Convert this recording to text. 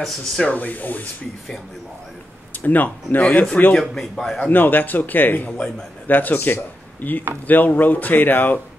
Necessarily always be family law. No. And forgive me by No, that's okay. being a layman at this, That's okay. So. They'll rotate out.